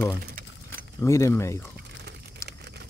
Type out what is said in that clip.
Miren, me dijo.